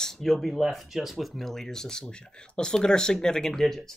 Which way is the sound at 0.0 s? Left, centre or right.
Centre.